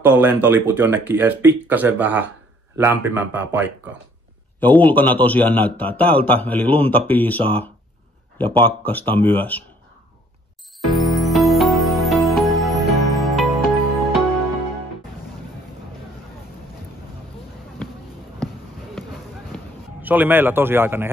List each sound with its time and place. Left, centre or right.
0.0 s speech: centre
4.6 s a man's voice: centre
10.8 s music: centre
19.5 s speech: centre